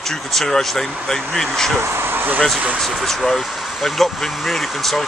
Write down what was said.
Due consideration they really should, the residents of this road. They've not been really consulted.